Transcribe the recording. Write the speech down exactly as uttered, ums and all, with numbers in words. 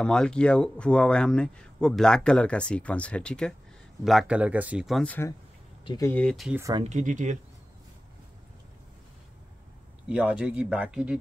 इस्तेमाल किया हुआ है हमने, वो ब्लैक कलर का सीक्वेंस है, ठीक है, ब्लैक कलर का सीक्वेंस है, ठीक है। ये थी फ्रंट की डिटेल, ये आ जाएगी बैक की डिटेल।